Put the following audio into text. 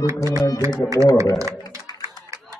Number 29, Jacob Moravec.